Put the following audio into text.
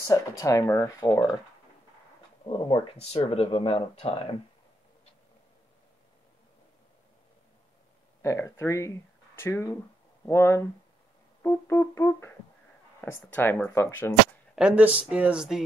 Set the timer for a little more conservative amount of time. There, 3, 2, 1, boop, boop, boop. That's the timer function. And this is the